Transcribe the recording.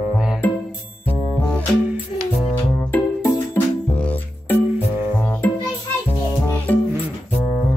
ごめん。いっぱい入ってるね。うん。